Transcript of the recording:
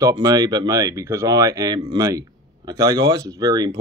Stop me but me, because I am me. Okay, guys, it's very important.